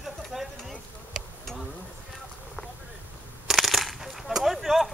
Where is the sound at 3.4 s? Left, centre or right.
Centre.